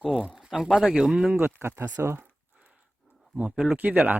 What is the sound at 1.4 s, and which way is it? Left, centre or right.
Speech, right.